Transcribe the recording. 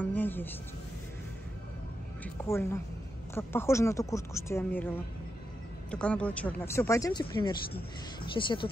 У меня есть. Прикольно. Как похоже на ту куртку, что я мерила. Только она была черная. Все, пойдемте в примерочную. Сейчас я тут.